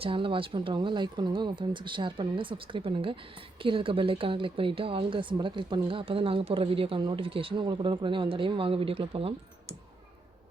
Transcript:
சேனலை வாட்ச் பண்ணுறவங்க லைக் பண்ணுங்கள், உங்கள் ஃப்ரெண்ட்ஸுக்கு ஷேர் பண்ணுங்கள், சப்ஸ்கிரைப் பண்ணுங்கள். கீழே இருக்க பெல் ஐக்கானை கிளிக் பண்ணிவிட்டு ஆளுங்கிற சிம்பலை கிளிக் பண்ணுங்கள். அப்போ தான் நாங்கள் போடுற வீடியோக்கான நோட்டிஃபிகேஷன் உங்களுக்கு உடனுக்குடனே வந்தடையும். வாங்க வீடியோக்குள்ளே போகலாம்.